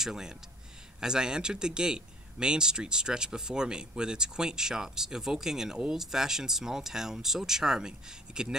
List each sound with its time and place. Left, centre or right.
0.0 s speech: centre